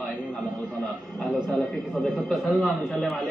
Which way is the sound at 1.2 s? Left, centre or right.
Centre.